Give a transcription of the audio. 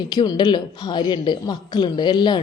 എനിക്കുണ്ടല്ലോ ഭാര്യയുണ്ട്, മക്കളുണ്ട്, എല്ലാം.